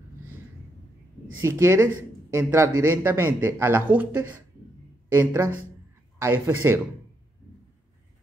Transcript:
Si quieres entrar directamente al ajustes, entras a F0.